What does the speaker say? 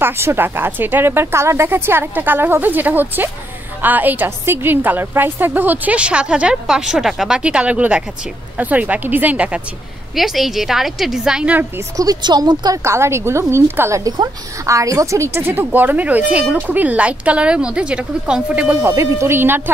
500 টাকা আছে। এটার এবার কালার দেখাচ্ছি, আরেকটা কালার হবে যেটা হচ্ছে এইটা sea green colour. Price থাকবে হচ্ছে 7500 টাকা। বাকি কালারগুলো দেখাচ্ছি, সরি বাকি ডিজাইন দেখাচ্ছি। ভিউয়ার্স, এই যে এটা আরেকটা ডিজাইনার পিস, খুবই চমৎকার কালার, এগুলো মিন্ট কালার দেখুন। আর এবছর এটা যেহেতু গরমে রয়েছে, এগুলো খুবই লাইট কালারের মধ্যে, যেটা খুবই কমফোর্টেবল হবে। ভিতরে ইনার।